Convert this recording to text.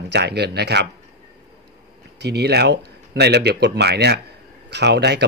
จ่ายเงินนะครับ ทีนี้แล้วในระเบียบกฎหมายเนี่ยเขาได้กำ